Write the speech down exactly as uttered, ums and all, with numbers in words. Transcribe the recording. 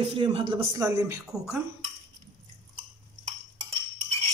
نضيف لهم هاد البصله اللي محكوكه.